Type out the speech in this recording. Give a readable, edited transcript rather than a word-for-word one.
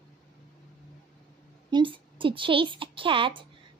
To chase a cat.